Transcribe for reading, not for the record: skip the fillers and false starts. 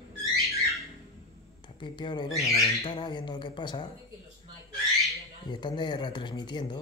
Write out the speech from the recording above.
Está Pipiolo y Luna en la ventana viendo lo que pasa. Y están retransmitiendo.